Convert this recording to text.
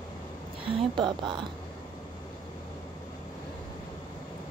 Hi, Bubba.